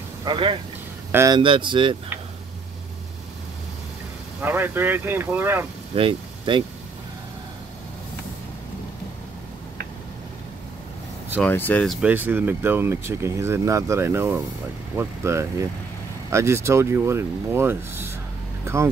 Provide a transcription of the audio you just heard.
Okay. And that's it. All right, 318, pull around. Hey, thank. So I said it's basically the McDouble McChicken. He said, not that I know of. Like, what the hell? I just told you what it was. Calm.